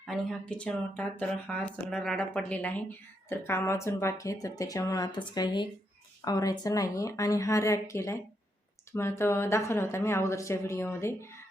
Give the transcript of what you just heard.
आणि हा किचन ओटा, तर हा सगळा राडा पडलेला आहे, तर काम अजून बाकी आहे, तर त्याच्यामुळं आताच काही आवरायचं नाही आहे. आणि हा रॅक केला आहे, तुम्हाला तर दाखवला होता मी अगोदरच्या व्हिडिओमध्ये.